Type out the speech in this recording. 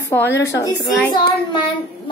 Father's house, right? This is on my.